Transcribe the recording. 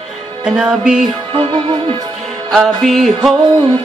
And I'll be home, I'll be home.